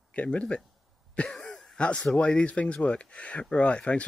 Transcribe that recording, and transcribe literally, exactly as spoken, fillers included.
Getting rid of it. That's the way these things work. Right, thanks.